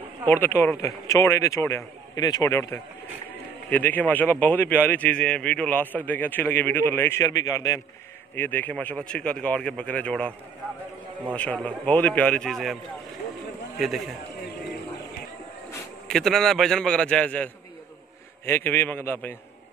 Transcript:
और तो छोड़, छोड़ इन्हें छोड़, इन्हें छोड़ और। ये देखिए माशाल्लाह बहुत ही प्यारी चीज़ें हैं। वीडियो लास्ट तक देखें, अच्छी लगी वीडियो तो लाइक शेयर भी कर दें। ये देखें माशाल्लाह अच्छी कद काट के बकरे जोड़ा, माशाल्लाह बहुत ही प्यारी चीज़ें हैं। ये देखें कितना ना भाईजान बकरा जायज़ जायज़ एक भी मंगदा पे।